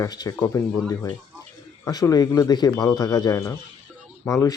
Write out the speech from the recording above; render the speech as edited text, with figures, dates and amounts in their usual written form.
আসছে কফিনবন্দি হয়ে। আসলে এগুলো দেখে ভালো থাকা যায় না।